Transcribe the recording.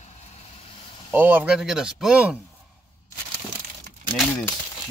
Oh, I forgot to get a spoon. Maybe this.